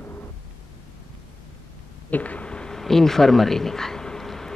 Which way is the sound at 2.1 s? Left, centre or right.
Left.